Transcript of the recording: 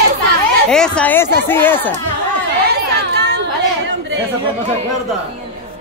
Esa, sí, esa. Esa, pero no se acuerda.